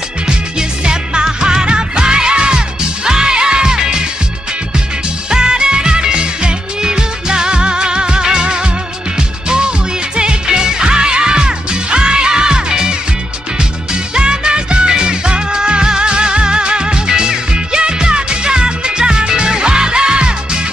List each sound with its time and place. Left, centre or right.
0.6 s music: right
5.3 s music: right
14.1 s music: right